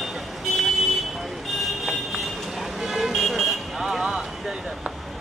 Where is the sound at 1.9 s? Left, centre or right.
Centre.